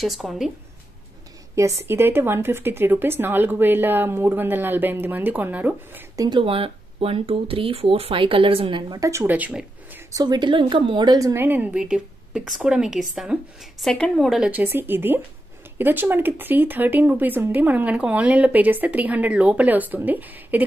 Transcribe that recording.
చేసుకోండి. ఎస్, ఇదైతే 153 రూపీస్, 4348 మంది కొన్నారు. దీంట్లో 1 2 3 4 5 కలర్స్ ఉన్నాయన్నమాట, చూడొచ్చు మీరు. సో వీటిలో ఇంకా మోడల్స్ ఉన్నాయి, నేను వీటి పిక్స్ కూడా మీకు ఇస్తాను. సెకండ్ మోడల్ వచ్చేసి ఇది. ఇది వచ్చి మనకి 313 రూపీస్ ఉంది. మనం కనుక ఆన్లైన్లో పే చేస్తే 300 లోపలే వస్తుంది. ఇది.